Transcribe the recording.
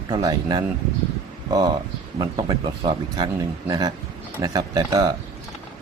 เท่าไหร่นั้น ก็มันต้องไปตรวจสอบอีกครั้งหนึ่งนะฮะนะครับ แต่ก็